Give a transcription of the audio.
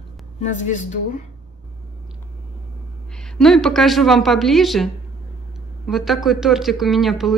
На звезду. Ну и покажу вам поближе. Вот такой тортик у меня получился.